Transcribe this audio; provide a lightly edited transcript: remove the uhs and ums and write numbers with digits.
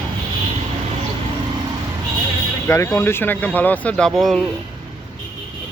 গাড়ির কন্ডিশন একদম ভালো আছে, ডাবল।